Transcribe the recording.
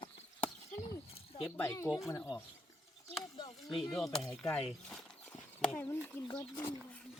เก็บใบกกมันน่ะออก นี่ด้วยเอาไปให้ไก่ ไก่มันกินเบิดดีเลย